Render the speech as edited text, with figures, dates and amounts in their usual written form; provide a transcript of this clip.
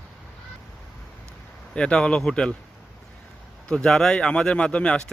এটা হলো হোটেল। তো যারাই আমাদের মাধ্যমে আসতে